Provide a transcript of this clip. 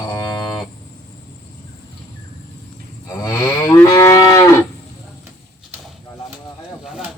Gala muna kayo, gala.